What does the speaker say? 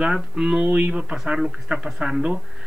No iba a pasar lo que está pasando.